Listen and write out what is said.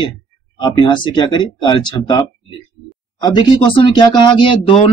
आप यहाँ से क्या करिए, कार्य क्षमता आप लिख लीजिए। अब देखिए क्वेश्चन में क्या कहा गया है, दोनों।